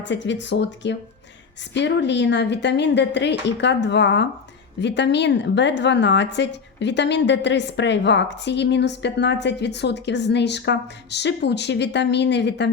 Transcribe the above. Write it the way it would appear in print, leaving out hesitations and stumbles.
15%, спіруліна, вітамін D3 і К2, вітамін В12, вітамін D3 спрей в акції, мінус 15% знижка, шипучі вітаміни, вітамін